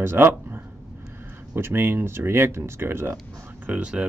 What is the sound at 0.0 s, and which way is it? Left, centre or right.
Speech, right.